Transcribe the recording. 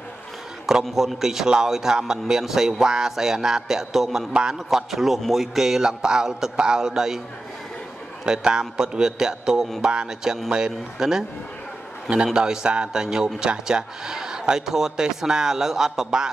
ក្រុមហ៊ុនគេឆ្លើយថាមិនមានសេវាស្អីអាណាតាក់ទងមិនបាន គាត់ឆ្លោះមួយគេឡើងផ្អើលទឹកផ្អើលដី តែតាមពិតវាតាក់ទងបានអញ្ចឹងមែនណា នឹងដោយសារតែញោមចាស់ចាស់ហើយ។ ធម៌ទេសនាឥឡូវអត់ប្របាក។